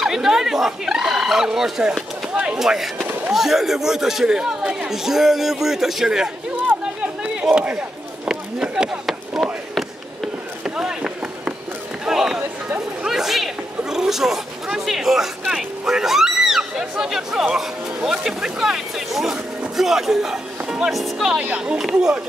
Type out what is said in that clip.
Видали таких? Хорошая. Ой, еле вытащили. Еле вытащили. Кило, наверное, весит. Ой. Ой. Давай. Грузи. Гружу. Грузи. Пускай. Держу, держу. Ох, и брыкается еще. Гадина. Морская. Гадина.